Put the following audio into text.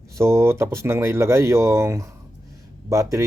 So tapos nang nailagay yung battery.